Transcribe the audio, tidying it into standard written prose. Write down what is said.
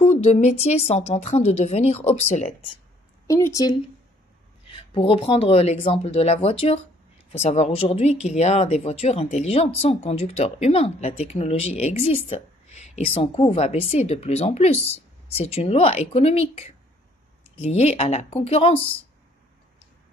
De métiers sont en train de devenir obsolètes, inutiles. Pour reprendre l'exemple de la voiture, il faut savoir aujourd'hui qu'il y a des voitures intelligentes sans conducteur humain. La technologie existe et son coût va baisser de plus en plus. C'est une loi économique liée à la concurrence.